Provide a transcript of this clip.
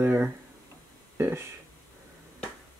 There-ish.